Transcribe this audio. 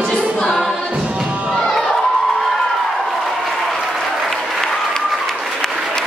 Just one.